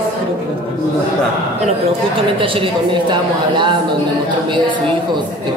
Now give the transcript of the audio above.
Creo que no está. No está. Bueno, pero justamente ayer con él estábamos hablando, me mostró un video de su hijo que